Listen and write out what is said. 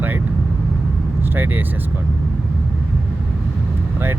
Right straight చేసేసుకోండి. Right.